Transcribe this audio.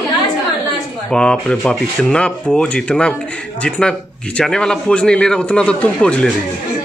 बाप रे बाप, इतना पोज, इतना जितना खिंचाने वाला पोज नहीं ले रहा उतना तो तुम पोज ले रही हो।